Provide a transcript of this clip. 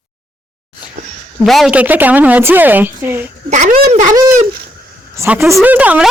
বল, কেকটা কেমন হয়েছে? দারুণ দারুণ। সাকসেসফুল তো আমরা।